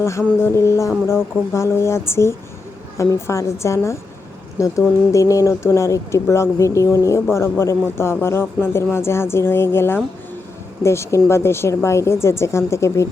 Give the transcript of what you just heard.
আলহামদুলিল্লাহ, আমরাও খুব ভালোই আছি। আমি ফারজানা, নতুন দিনে নতুন আর একটি ব্লগ ভিডিও নিয়ে বরাবরের মতো আবারও আপনাদের মাঝে হাজির হয়ে গেলাম। দেশ কিংবা দেশের বাইরে যে যেখান থেকে।